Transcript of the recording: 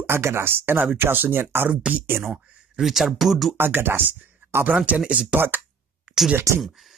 Agadas ɛna metwa so ne RBA no. Richard Bodu Agadas, aberanteɛ no is back to the team.